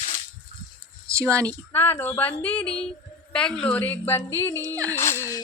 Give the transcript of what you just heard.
ಶಿವಾನಿ. ನಾನು ಬಂದೀನಿ, ಬೆಂಗಳೂರಿಗೆ ಬಂದೀನಿ.